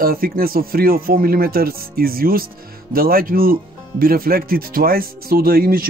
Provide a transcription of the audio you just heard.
A thickness of 3 or 4 millimeters is used, the light will be reflected twice, so the image